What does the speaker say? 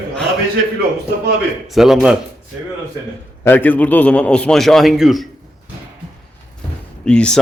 ABC Filo Mustafa abi. Selamlar. Seviyorum seni. Herkes burada o zaman. Osman Şahingür. İsa.